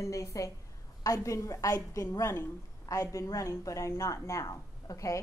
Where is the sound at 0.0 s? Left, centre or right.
Left.